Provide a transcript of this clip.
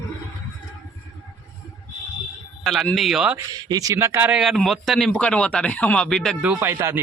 అన్నీ ఈ చిన్న కారే కానీ మొత్తం నింపుకొని పోతాను. మా బిడ్డకు దూపు అవుతుంది.